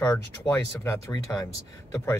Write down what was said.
Charged twice, if not three times, the price.